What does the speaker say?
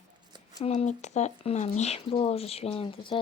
Mami, Boże święty, co.